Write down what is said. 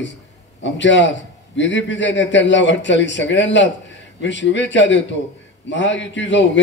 आमच्या बीजेपीच्या नेत्यांना वाटचाली सगळ्यांनाच मी शुभेच्छा देतो. महायुती जो.